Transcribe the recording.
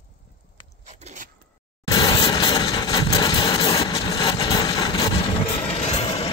(no speech)